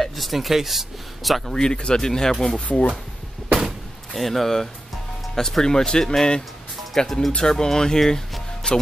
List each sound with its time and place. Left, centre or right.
0.0 s speech: centre
1.5 s speech: left
2.6 s speech: left
3.5 s door: centre
5.3 s speech: centre
7.1 s speech: centre
8.0 s speech: centre
8.6 s music: left